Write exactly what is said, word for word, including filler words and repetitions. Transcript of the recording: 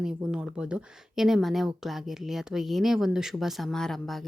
ನೀವು ನೋಡ್ಬೋದು. ಏನೇ ಮನೆ ಒಕ್ಲಾಗಿರಲಿ ಅಥವಾ ಏನೇ ಒಂದು ಶುಭ ಸಮಾರಂಭ.